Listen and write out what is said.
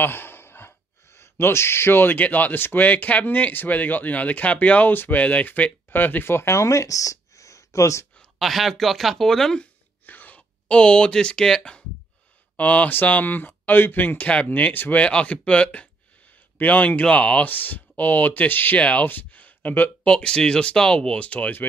Not sure to get like the square cabinets where they got, you know, the cabioles where they fit perfectly for helmets, because I have got a couple of them. Or just get some open cabinets where I could put behind glass or just shelves and put boxes of Star Wars toys.